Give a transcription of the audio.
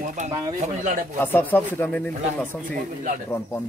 Asap sap sitame nelitum lasonsi ronpon.